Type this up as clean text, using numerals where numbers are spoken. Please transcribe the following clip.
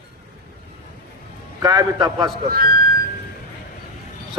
काय आम्ही तपास करतो.